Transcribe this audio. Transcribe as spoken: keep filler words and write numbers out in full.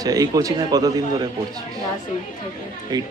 আচ্ছা, এই কোচিংয়ে কতদিন ধরে পড়ছিস? ক্লাস এইট থেকে। এইট।